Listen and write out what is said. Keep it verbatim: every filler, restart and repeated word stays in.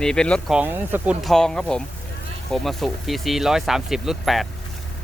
นี่เป็นรถของสกุลทองครับผม โคมาสุ พี ซี หนึ่งร้อยสามสิบรุ่นแปด